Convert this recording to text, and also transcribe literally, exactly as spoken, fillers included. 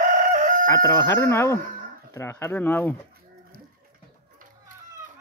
A trabajar de nuevo, a trabajar de nuevo.